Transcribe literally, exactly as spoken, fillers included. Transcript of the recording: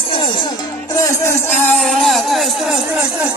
Terus, terus, terus, aura, terus, terus, terus, terus.